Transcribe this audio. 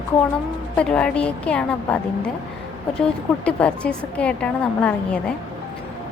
ഓണം പരിപാടിയൊക്കെയാണ്. അപ്പോൾ അതിന്റെ ഒരു കുട്ടി പർച്ചേസൊക്കെ ആയിട്ടാണ് നമ്മൾ ഇറങ്ങിയത്.